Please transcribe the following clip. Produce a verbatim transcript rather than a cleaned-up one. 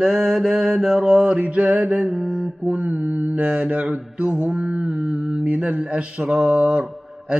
لا نرى رجالا كنا نعدهم من الأشرار.